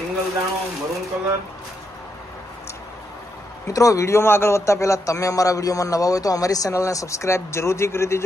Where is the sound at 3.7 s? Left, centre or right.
Left.